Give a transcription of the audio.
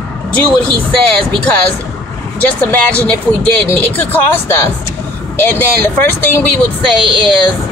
Do what he says, because just imagine if we didn't, it could cost us. And then the first thing we would say is,